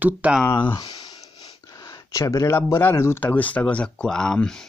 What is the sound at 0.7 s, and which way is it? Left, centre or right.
Speech, left.